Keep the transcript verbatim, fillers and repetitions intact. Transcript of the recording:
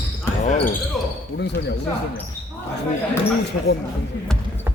아우. 오른손이야, 오른손이야. 저, 저건 오른손이야.